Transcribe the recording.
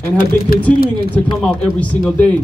And have been continuing to come out every single day.